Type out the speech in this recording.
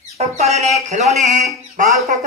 उपकरण है, खिलौने हैं, बालकों को।